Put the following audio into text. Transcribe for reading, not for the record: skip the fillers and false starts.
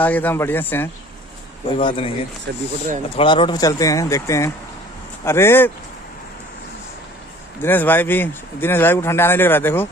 एकदम बढ़िया से हैं, कोई बात नहीं है। सर्दी पड़ रहा है ना। थोड़ा रोड पे चलते हैं, देखते हैं। अरे दिनेश भाई भी, दिनेश भाई को ठंडा नहीं लग रहा है, देखो।